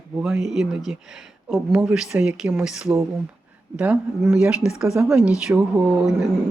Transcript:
Буває, іноді обмовишся якимось словом. Да? Ну, я ж не сказала нічого.